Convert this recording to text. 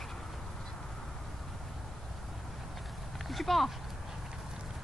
Get your ball.